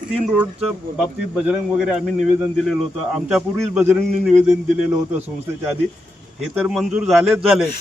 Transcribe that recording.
तीन रोडच्या बाबतीत बजरंग वगैरे आम्ही निवेदन दिलेलं होतं. आमच्यापूर्वीच बजरंगनी निवेदन दिलेलं होतं संस्थेच्या आधी. हे तर मंजूर झालेच झाले.